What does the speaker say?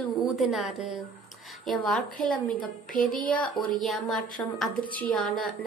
ஊதினாரு. என் வாழ்க்கையில மிக பெரிய ஒரு ஏமாற்றம், அதிர்ச்சியான.